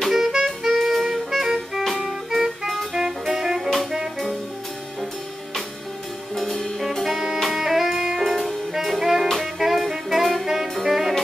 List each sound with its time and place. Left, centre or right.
0.0 s music: centre
0.3 s music: centre
0.7 s music: centre
2.9 s jazz: centre
6.3 s music: centre
6.9 s jazz: centre
7.4 s music: centre
8.2 s saxophone: centre